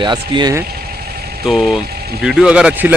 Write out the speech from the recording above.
प्रयास किए हैं। तो वीडियो अगर अच्छी लगे।